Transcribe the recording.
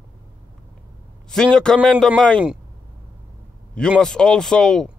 Senior Commander Mine, you must also